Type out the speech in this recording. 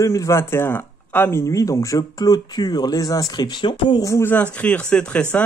2021 à minuit. Donc je clôture les inscriptions. Pour vous inscrire, c'est très simple.